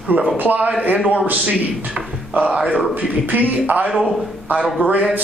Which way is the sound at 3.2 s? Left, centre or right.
Right.